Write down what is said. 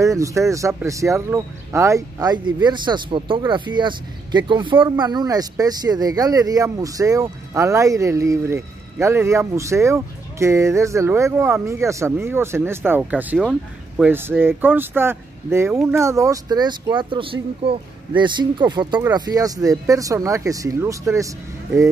Pueden ustedes apreciarlo, hay diversas fotografías que conforman una especie de galería museo al aire libre. Galería museo que desde luego, amigas, amigos, en esta ocasión pues consta de 1, 2, 3, 4, 5, de 5 fotografías de personajes ilustres.